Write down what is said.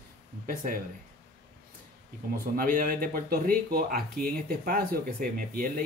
Un pesebre. Y como son Navidades de Puerto Rico, aquí en este espacio que se me pierde.